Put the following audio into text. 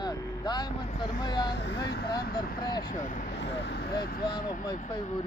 Diamonds are made under pressure. That's one of my favorite.